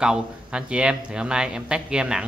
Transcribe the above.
Cầu anh chị em. Thì hôm nay em test game nặng.